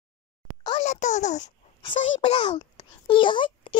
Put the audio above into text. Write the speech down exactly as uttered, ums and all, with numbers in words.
Hola a todos, soy Brown y hoy